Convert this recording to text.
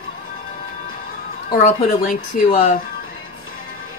Or I'll put a link to